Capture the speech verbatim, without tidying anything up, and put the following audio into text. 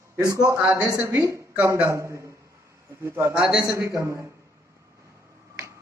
इसको आधे से भी कम डालते हैं, तो आधे से भी कम है।